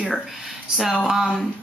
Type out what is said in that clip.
Here. So,